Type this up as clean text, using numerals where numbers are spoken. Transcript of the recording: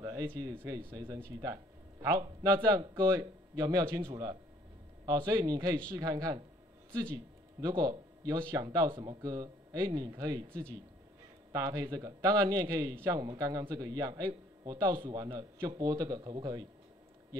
的，其实可以随身携带。好，那这样各位有没有清楚了？好，所以你可以试看看自己如果有想到什么歌，你可以自己搭配这个。当然，你也可以像我们刚刚这个一样，我倒数完了就播这个，可不可以？也。